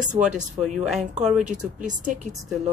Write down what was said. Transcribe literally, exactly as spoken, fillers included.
This word is for you. I encourage you to please take it to the Lord.